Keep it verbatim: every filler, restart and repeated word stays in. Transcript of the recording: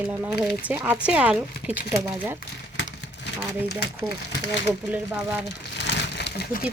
আনা হয়েছে, আছে আরও কিছুটা বাজার। আর এই দেখো, আমার গোকুলের বাবার ধুতি।